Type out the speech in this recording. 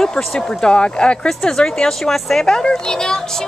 Super, super dog. Krista, is there anything else you want to say about her? You know, she